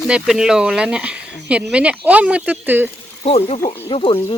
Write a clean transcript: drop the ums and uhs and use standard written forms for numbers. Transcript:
ได้เป็นโลแล้วเนี่ย เห็นไหมเนี่ย โอ้ยมือตื้อ พุ่นอยู่พุ่นอยู่พุ่น